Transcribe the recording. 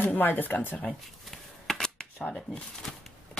Mal das Ganze rein. Schadet nicht.